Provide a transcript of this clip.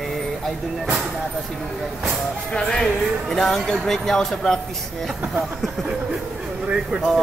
Eh, idol na rin ata si Luka. Ina-ankle break niya ako sa practice. On record. Oo.